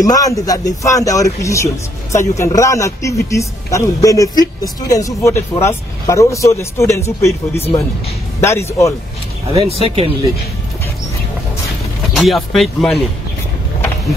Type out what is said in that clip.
Demand that they fund our requisitions so you can run activities that will benefit the students who voted for us, but also the students who paid for this money. That is all. And then secondly, we have paid money.